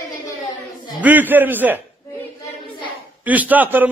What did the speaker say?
Büyüklerimize, üstadlarımıza.